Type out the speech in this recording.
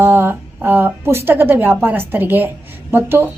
ಪುಸ್ತಕದ ವ್ಯಾಪಾರಸ್ಥರಿಗೆ ಮತ್ತು.